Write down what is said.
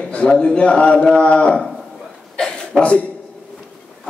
Selanjutnya ada Basit.